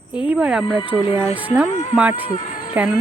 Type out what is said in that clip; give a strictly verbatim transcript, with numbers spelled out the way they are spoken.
এইবার আমরা চলে আসলাম মাঠে, কেন।